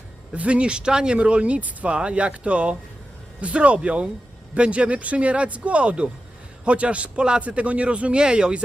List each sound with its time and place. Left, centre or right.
0.3 s speech: right